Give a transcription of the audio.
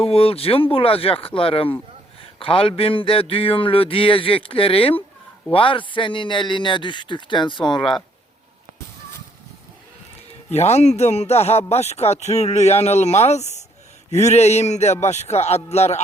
Kıvılcım bulacaklarım, kalbimde düğümlü diyeceklerim var senin eline düştükten sonra. Yandım daha başka türlü yanılmaz, yüreğimde başka adlar.